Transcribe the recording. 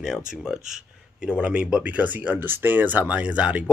Now too much. You know what I mean? But because he understands how my anxiety